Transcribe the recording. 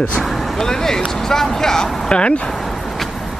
Well, it is, because I'm here. And?